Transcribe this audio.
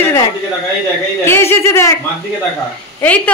দেখ কে এসেছে, দেখ। এই তো।